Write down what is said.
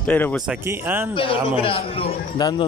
Pero pues aquí andamos, dando.